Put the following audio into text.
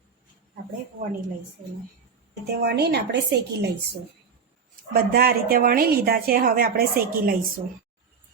આપણે વણી લઈશું. રીતે વણીને આપણે શેકી લઈશું. બધા આ રીતે વણી લીધા છે. હવે આપણે શેકી લઈશું.